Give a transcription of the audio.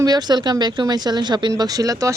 Viewers, welcome back to my channel Shopping Box Shila. তো।